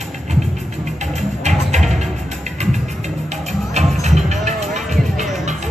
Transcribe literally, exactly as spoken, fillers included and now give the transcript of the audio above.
Oh, what's he gonna do?